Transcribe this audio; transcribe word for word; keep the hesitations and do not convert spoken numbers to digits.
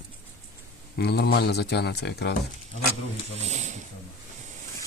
Ну, нормально затягнеться якраз. А на другий канал спеціально.